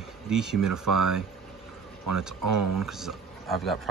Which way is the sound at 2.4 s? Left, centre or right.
Right.